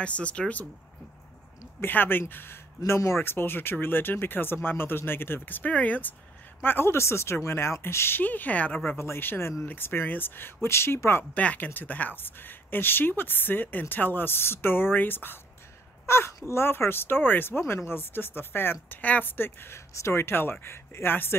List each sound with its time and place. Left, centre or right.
0.0 s speech: centre
1.8 s speech: left
2.9 s speech: left
6.6 s speech: left
8.2 s speech: left
8.9 s speech: left
11.3 s speech: left
16.1 s speech: left
19.0 s speech: left
19.3 s speech: left